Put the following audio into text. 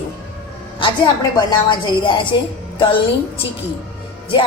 આજે આપણે બનાવવા જઈ રહ્યા છે તલની ચીકી, જે.